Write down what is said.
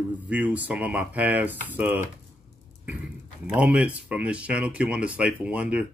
Review some of my past moments from this channel, Kiwonda's Life of Wonder.